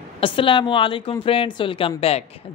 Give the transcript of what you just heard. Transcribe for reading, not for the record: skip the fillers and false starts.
আসসালামু আলাইকুম friends, welcome back.